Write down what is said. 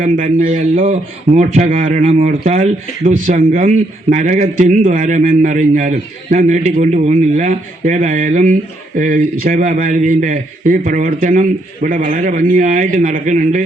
തന്നെയല്ലോ മോക്ഷകാരണമോർത്താൽ ദുസ്സംഗം നരകത്തിൻ ദ്വാരമെന്നറിഞ്ഞാലും. ഞാൻ നീട്ടിക്കൊണ്ടു പോകുന്നില്ല. ഏതായാലും സേവാഭാരതിന്റെ ഈ പ്രവർത്തനം ഇവിടെ വളരെ ഭംഗിയായിട്ട് നടക്കുന്നുണ്ട്.